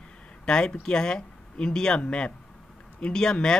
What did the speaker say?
Type किया है India map. India map.